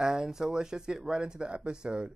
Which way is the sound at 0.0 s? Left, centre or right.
Centre.